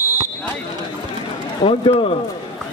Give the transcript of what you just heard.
अङ्क।